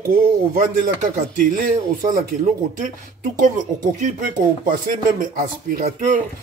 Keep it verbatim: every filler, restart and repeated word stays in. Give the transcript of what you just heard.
Ovandela kaka tele, osalaka eloko te. Tout comme okoki mpe kopasser même aspirateur.